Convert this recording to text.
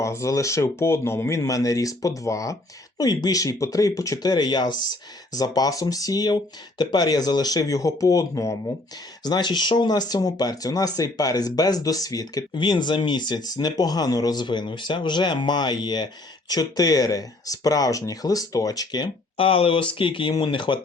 Залишив по одному, він в мене ріс по два. Ну і більше і по три, і по чотири я з запасом сіяв. Тепер я залишив його по одному. Значить, що у нас в цьому перці? У нас цей перець без досвідки. Він за місяць непогано розвинувся, вже має 4 справжніх листочки. Але оскільки йому не